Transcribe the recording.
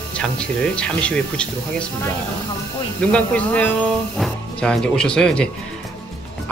장치를 잠시 후에 붙이도록 하겠습니다. 감고 있어요. 눈 감고 있으세요. 자, 이제 오셨어요. 이제.